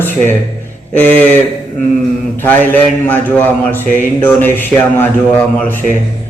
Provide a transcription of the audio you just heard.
છે એ થાઈલેન્ડમાં જોવા મળશે, ઇન્ડોનેશિયામાં જોવા મળશે.